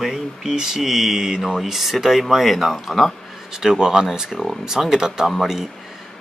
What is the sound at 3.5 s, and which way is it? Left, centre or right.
Speech, centre.